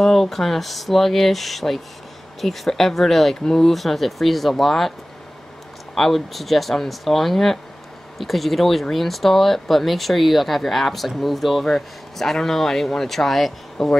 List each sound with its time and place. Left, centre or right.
0.0 s speech: centre
3.4 s speech: centre
3.7 s speech: centre
5.9 s speech: centre
11.6 s speech: centre